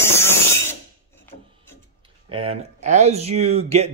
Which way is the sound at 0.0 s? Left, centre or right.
Centre.